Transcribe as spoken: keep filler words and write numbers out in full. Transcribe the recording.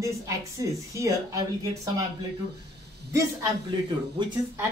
This axis here I will get some amplitude. This amplitude which is at.